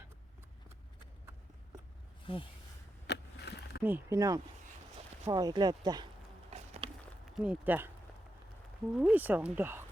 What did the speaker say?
นี่ นี่พี่น้อง พ้ออีกแล้วจ้ะ นี่จ้ะ อุ้ย สองดอก